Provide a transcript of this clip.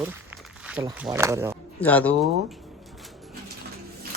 चला, वाड्यावर जाऊ. जादू.